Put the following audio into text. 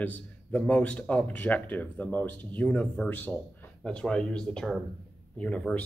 Is the most objective, the most universal. That's why I use the term universal.